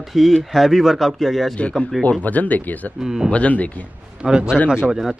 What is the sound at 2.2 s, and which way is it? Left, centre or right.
Speech, left.